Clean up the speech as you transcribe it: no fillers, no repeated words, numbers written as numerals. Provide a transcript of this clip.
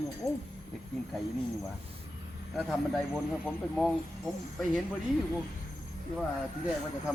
โอ้เด็กกินไก่อยู่นี่นี่หว่า ถ้าทำบันไดวนครับผมไปมอง ผมไปเห็นพอดี ที่ว่าที่แรกว่าจะทำ